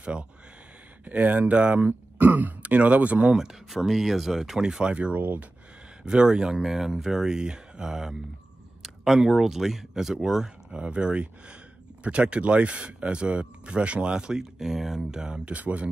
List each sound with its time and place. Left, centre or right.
0.0 s speech: centre
1.9 s speech: right
3.3 s speech: centre; by 5.5 s right
6.0 s speech: centre
15.5 s speech: right